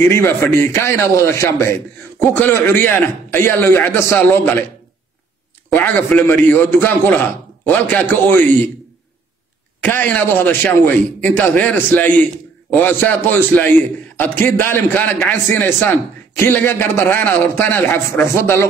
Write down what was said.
Baa fadhiyey, kaa inaad u hadashaan bahayd. Ku kaloo curyaana ayaa Lawyacaddo saa loo gale oo cagaf la mariyey oo dukaan ku lahaa oo halkaa ka ooyayey. Kaa inaad u hadashaan weeye. Intaad reer islaaye oo saaqoo islaaye aad kii daalimkaana gacan siinaysaan, kii laga gardaraana aad rabtaan inaad xufadda.